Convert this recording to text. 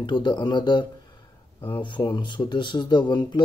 Into the another phone. So this is the OnePlus.